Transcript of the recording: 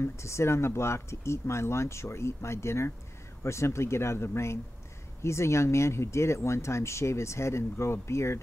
To sit on the block to eat my lunch or eat my dinner, or simply get out of the rain. He's a young man who did at one time shave his head and grow a beard.